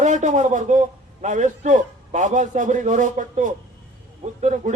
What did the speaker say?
ಹೋರಾಟ ಮಾಡಬಾರ್ದು. ನಾವೆಷ್ಟು ಬಾಬಾ ಸಾಹೇಬರಿಗೆ ಗೌರವ ಕೊಟ್ಟು ಬುದ್ಧನ ಗುಡಿ.